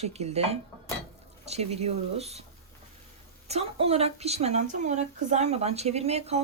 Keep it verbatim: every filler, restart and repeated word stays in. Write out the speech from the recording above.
Şekilde çeviriyoruz. Tam olarak pişmeden, tam olarak kızarmadan çevirmeye kalk.